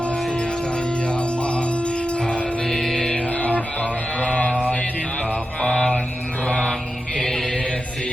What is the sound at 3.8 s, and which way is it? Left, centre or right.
Music, left.